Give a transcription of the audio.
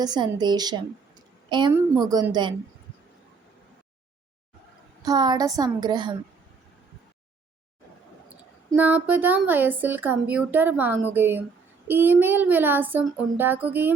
സന്ദേശം. എം. മുകുന്ദൻ. പാഠസംഗ്രഹം. 40-ാം വയസ്സിൽ കമ്പ്യൂട്ടർ വാങ്ങുകയും ഇമെയിൽ വിലാസം ഉണ്ടാക്കുകയും.